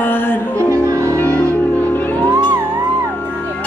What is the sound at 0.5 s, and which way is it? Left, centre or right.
Music, right.